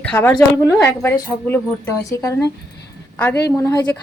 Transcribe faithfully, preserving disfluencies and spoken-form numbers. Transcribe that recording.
খাবার জলগুলো একবারে সবগুলো ভরতে হয়, সেই কারণে আগেই মনে হয় যে।